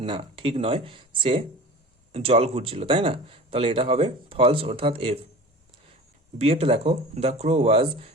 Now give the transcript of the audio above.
না, ঠিক নয়, সে জল ঘুরছিল, তাই না? তাহলে এটা হবে ফলস, অর্থাৎ এফ। বিয়েটা দেখো, the crow was